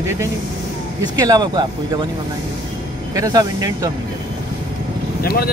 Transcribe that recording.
दे देंगे, इसके अलावा कोई आप कोई दवा नहीं मंगाएंगे। कह रहे साहब इंडेंट तो हम नहीं देते।